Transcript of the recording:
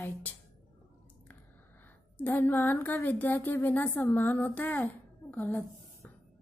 Right. धनवान का विद्या के बिना सम्मान होता है, गलत।